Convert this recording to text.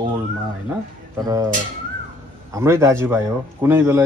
वर्ल्डमा होइन, तर हाम्रै दाजुभाइ हो। कुनै बेला।